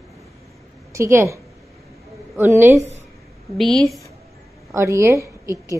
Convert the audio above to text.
ठीक है, 19, 20 और ये 21।